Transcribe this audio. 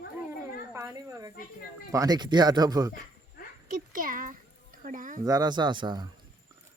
पाणी बघा किती आहे. पाणी किती आता बघ. कितक्या थोडा. जरासा असा.